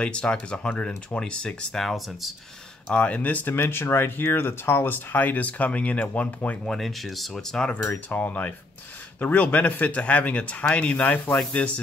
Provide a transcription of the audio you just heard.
Blade stock is 126 thousandths. In this dimension right here, the tallest height is coming in at 1.1 inches, so it's not a very tall knife. The real benefit to having a tiny knife like this